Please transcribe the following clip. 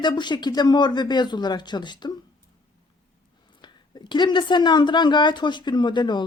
De bu şekilde mor ve beyaz olarak çalıştım. Kilim desenini andıran gayet hoş bir model oldu.